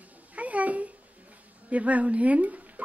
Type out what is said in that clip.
Hej hej. Ja, hvor er hun henne?